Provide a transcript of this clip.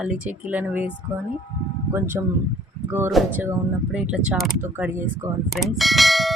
పల్లి చెక్కీలను వేసుకొని కొంచెం గోరువెచ్చగా ఉన్నప్పుడే ఇట్లా చాకుతో కట్ చేసుకోవాలి ఫ్రెండ్స్.